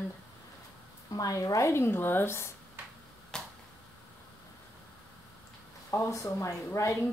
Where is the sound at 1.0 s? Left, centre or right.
Left.